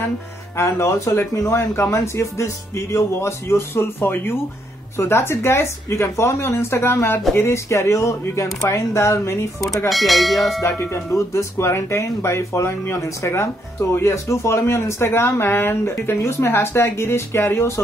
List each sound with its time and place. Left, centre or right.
0.6 s speech: left
9.8 s speech: centre
10.8 s speech: left